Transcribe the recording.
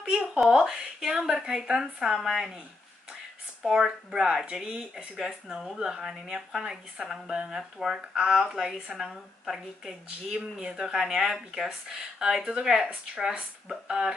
Haul yang berkaitan sama nih sport bra. Jadi as you guys know, belakangan ini aku kan lagi senang banget workout, lagi senang pergi ke gym gitu kan ya, because itu tuh kayak stress.